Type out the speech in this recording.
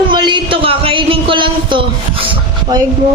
Malito, kakainin ko lang to. Payag mo.